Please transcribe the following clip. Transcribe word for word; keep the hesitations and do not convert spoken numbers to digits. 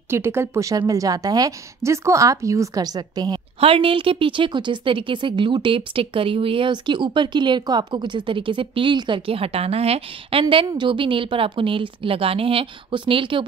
Cuticle pusher मिल जाता है जिसको आप यूज़ कर सकते हैं। हर नेल के पीछे कुछ इस तरीके से glue tape stick करी हुई है, उसकी ऊपर की लेयर को आपको कुछ इस तरीके से पील करके हटाना है एंड then जो भी नेल पर आपको नेल लगाने हैं उस नेल के ऊपर।